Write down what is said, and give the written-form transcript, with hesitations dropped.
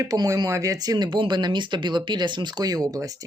По-моєму, авіаційні бомби на місто Білопілля Сумської області.